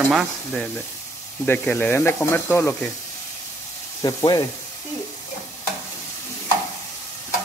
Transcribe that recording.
Más de que le den de comer todo lo que se puede. Sí.